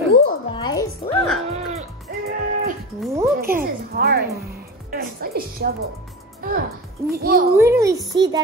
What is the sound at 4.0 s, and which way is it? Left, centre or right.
Music, right.